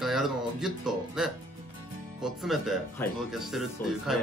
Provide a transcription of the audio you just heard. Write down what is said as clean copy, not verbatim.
間やるのをギュッとね、こう詰めてお届けしてるっていう回。